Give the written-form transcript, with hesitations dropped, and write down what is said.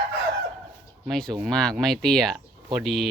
ไม่สูงมากไม่เตี้ยพอดี